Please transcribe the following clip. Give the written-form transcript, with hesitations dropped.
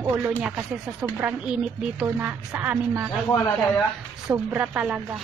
Ulo niya kasi sa sobrang init dito na sa amin, mga kaibigan. Sobra talaga.